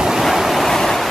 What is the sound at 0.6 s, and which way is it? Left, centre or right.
Waves, centre.